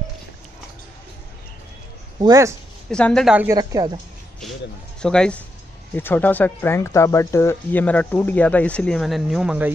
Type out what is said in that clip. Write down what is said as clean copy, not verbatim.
उवैस इसे अंदर डाल के रख के आ जा। सो गाइस ये छोटा सा एक प्रैंक था, बट ये मेरा टूट गया था, इसीलिए मैंने न्यू मंगाई।